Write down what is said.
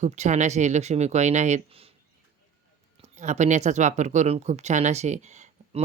खूप छान असे लक्ष्मी कॉईन आहेत. आपण याचाच वापर करून खूप छान असे.